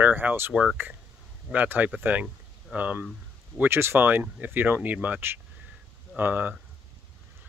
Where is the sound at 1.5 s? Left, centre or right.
Right.